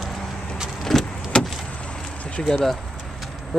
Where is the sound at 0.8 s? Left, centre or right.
Centre.